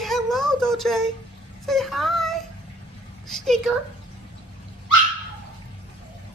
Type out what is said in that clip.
Hello, Dolce. Say hi, Sneaker.